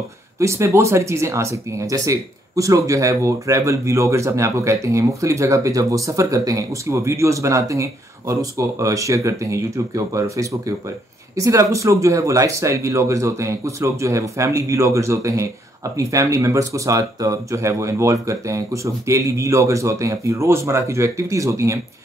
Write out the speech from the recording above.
तो इसमें बहुत सारी चीज़ें आ सकती हैं। जैसे कुछ लोग जो है वो ट्रैवल व्लॉगर्स अपने आप को कहते हैं, मुख्तलिफ जगह पे जब वो सफ़र करते हैं उसकी वो वीडियोस बनाते हैं और उसको शेयर करते हैं यूट्यूब के ऊपर, फेसबुक के ऊपर। इसी तरह कुछ लोग जो है वो लाइफस्टाइल व्लॉगर्स होते हैं, कुछ लोग जो है वो फैमिली व्लॉगर्स होते हैं, अपनी फैमिली मेम्बर्स को साथ जो है वो इन्वॉल्व करते हैं। कुछ लोग डेली व्लॉगर्स होते हैं, अपनी रोज़मर्रा की जो एक्टिविटीज़ होती हैं।